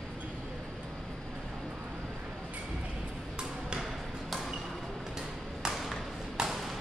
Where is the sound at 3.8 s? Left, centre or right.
Centre.